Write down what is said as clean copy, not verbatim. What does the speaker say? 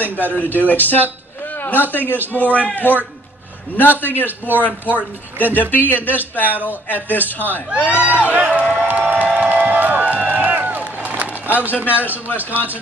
Better to do, except nothing is more important. Nothing is more important than to be in this battle at this time. I was in Madison, Wisconsin.